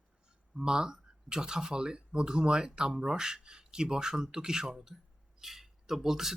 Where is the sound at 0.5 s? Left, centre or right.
Centre.